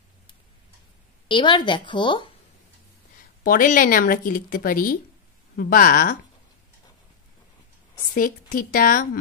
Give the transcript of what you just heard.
এবার দেখো, পরের লাইনে আমরা কি লিখতে পারি? বা সেক থিটা।